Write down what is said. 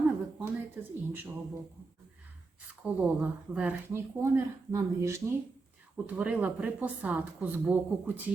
Виконуєте з іншого боку. Сколола верхній комір на нижній, утворила припосадку з боку куті.